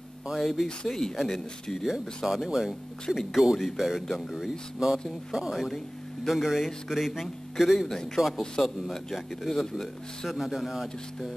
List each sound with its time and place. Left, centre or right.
0.4 s speech: centre
8.2 s a man's voice: right
8.6 s speech: centre
9.5 s speech: centre
9.8 s speech: centre